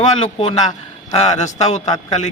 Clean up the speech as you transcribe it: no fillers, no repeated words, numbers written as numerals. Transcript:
એવા લોકોના રસ્તાઓ તાત્કાલિક.